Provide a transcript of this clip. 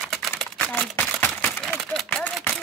Like the other two.